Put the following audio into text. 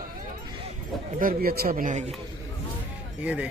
इधर भी अच्छा बनाएगी। ये देख।